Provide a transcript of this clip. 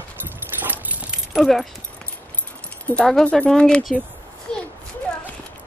Oh gosh. The doggos are going to get you.